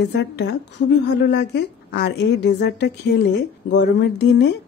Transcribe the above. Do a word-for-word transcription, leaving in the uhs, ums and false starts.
ডেজার্টটা খুবই ভালো লাগে। আর এই ডেজার্টটা খেলে গরমের দিনে।